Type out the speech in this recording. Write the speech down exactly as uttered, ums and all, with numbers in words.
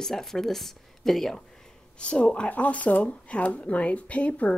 That for this video. So I also have my paper.